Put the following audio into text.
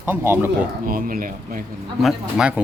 หอมๆนะปู่ หอมมาแล้ว ไม้ขนุน ไม้ของ